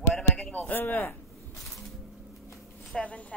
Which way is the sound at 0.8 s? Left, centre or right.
Left.